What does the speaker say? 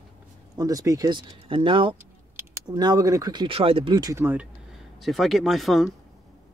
On the speakers, and now we're going to quickly try the Bluetooth mode. So if I get my phone.